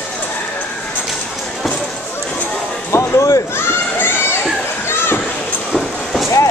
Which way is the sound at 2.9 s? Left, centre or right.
Left.